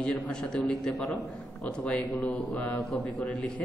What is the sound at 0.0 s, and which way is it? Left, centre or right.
A man's voice, centre.